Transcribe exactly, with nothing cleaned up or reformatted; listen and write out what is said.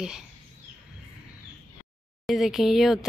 ये देखें, ये होता।